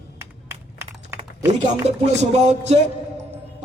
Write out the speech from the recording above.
এই কামদেবপুরে সভা হচ্ছে।